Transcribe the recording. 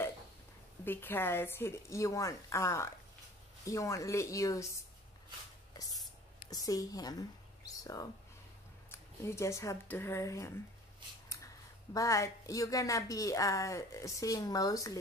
Because he won't let you see him, so you just have to hear him. But you're gonna be seeing mostly.